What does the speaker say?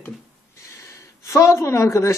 Daha sonra arkadaşlar.